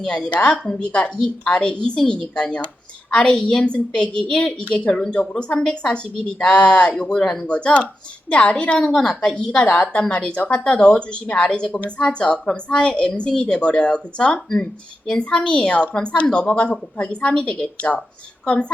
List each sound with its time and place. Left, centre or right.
0.3 s a woman's voice: left
9.0 s a woman's voice: centre
9.3 s a woman's voice: centre
17.7 s a woman's voice: left